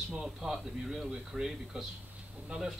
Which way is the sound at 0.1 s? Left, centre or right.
Centre.